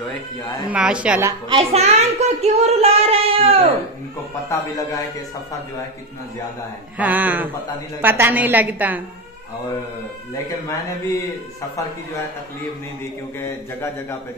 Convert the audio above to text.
किया है। माशाल्लाह। एहसान को क्यों रुला रहे हो? इनको पता भी लगा है कि सफर जो है कितना ज्यादा है। हाँ, तो पता नहीं लगता। पता नहीं लगता। और लेकिन मैंने भी सफर की जो है तकलीफ नहीं दी, क्योंकि जगह जगह पे।